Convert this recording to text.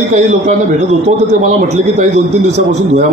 काही लोकांना भेटत होतो, तर ते मला म्हटले की ताई, 2-3 दिवसापासून धुळ्यामध्ये.